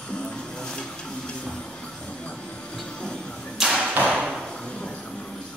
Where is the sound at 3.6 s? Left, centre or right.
Centre.